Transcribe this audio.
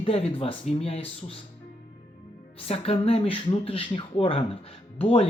Йде від вас в ім'я Ісуса. Всяка неміч внутрішніх органів, болі.